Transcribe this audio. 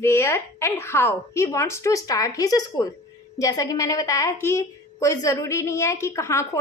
Where and how he wants to start his school. जैसा कि मैंने बताया कि कोई ज़रूरी नहीं है कि कहाँ।